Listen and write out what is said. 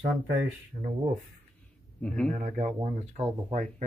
Sunface and a wolf. Mm-hmm. And then I got one that's called the White